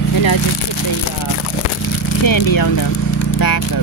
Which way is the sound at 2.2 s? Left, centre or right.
Left.